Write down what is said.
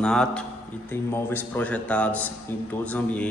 E tem móveis projetados em todos os ambientes.